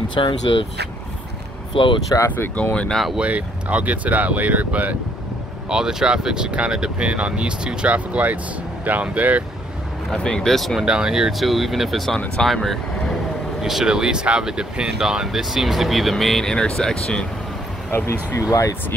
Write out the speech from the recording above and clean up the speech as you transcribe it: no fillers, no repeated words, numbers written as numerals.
In terms of flow of traffic going that way, I'll get to that later, but all the traffic should kind of depend on these two traffic lights down there. I think this one down here too, even if it's on a timer, you should at least have it depend on. This seems to be the main intersection of these few lights.